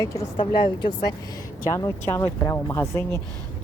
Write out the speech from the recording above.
Розставляють усе, тянуть, тянуть прямо в магазині.